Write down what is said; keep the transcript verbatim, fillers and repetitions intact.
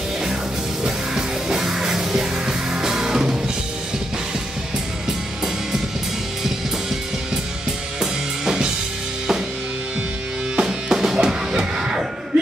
(no speech)